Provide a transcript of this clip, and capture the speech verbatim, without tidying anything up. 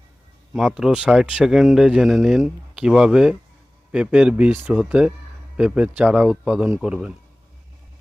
মাত্র ষাট সেকেন্ডে জেনে নিন কিভাবে পেঁপের বীজ হতে পেঁপের চারা উৎপাদন করবেন।